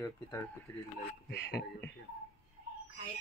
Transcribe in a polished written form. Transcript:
ପିତା ପିତରି।